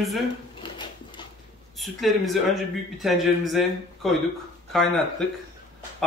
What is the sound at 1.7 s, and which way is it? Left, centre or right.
Speech, centre.